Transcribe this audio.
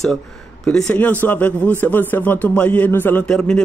Que le Seigneur soit avec vous, c'est votre servante moyenne. Nous allons terminer.